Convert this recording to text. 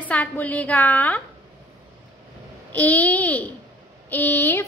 साथ बोलिएगा। A, A।